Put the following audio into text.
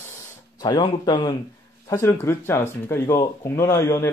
자유한국당은 사실은 그렇지 않았습니까? 이거 공론화위원회.